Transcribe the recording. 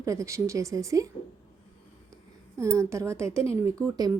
ప్రదక్షిణ చేసేసి తర్వాత అయితే నేను మీకు.